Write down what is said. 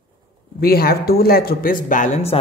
We have 2 lakh rupees balance.